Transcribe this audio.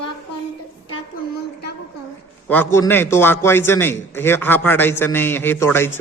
वाकून टाकून मग टाकू का वर? वाकून नाही, तो वाकवायचं नाही, हे हा फाडायचा नाही, हे तोडायचं.